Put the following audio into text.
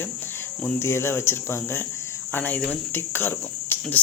முந்தியெல்லாம் வச்சுருப்பாங்க. ஆனால் இது வந்து திக்காக இருக்கும். இந்த.